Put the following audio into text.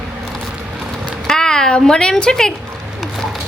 આ મને એમ છે કે.